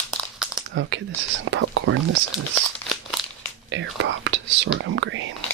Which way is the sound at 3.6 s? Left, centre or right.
Right.